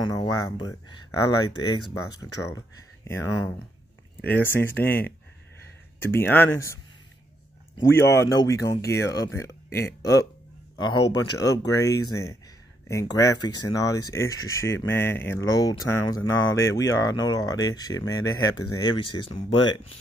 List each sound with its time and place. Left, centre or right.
0.0 s speech: centre
6.0 s speech: centre
8.1 s speech: centre